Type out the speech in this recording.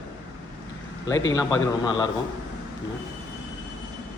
லைட்டிங்லாம் பார்த்தீங்கன்னா ரொம்ப நல்லாயிருக்கும்.